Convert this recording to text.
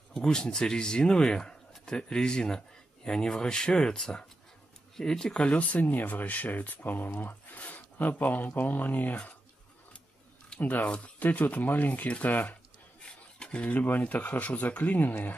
Гусеницы резиновые, это резина, и они вращаются. Эти колеса не вращаются, по-моему. А, по-моему, они... Да, вот эти вот маленькие, это либо они так хорошо заклиненные.